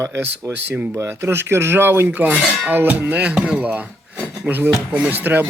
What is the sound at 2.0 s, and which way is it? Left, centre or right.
Music, right.